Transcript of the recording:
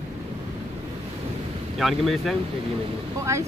You want to give me this thing? Here, give me. Oh, ice.